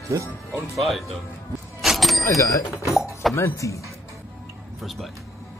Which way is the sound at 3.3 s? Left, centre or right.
Left.